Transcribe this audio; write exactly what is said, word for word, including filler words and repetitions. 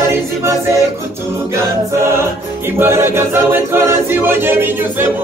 Zimaze kutuganza, imbaraga zawe twarazibonye binyuze mu.